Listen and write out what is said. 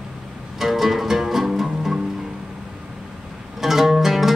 (no speech)